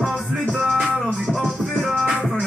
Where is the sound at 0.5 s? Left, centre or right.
Centre.